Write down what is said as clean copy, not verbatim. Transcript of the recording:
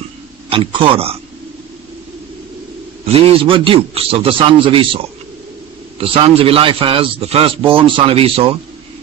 and Korah. These were dukes of the sons of Esau. The sons of Eliphaz, the firstborn son of Esau,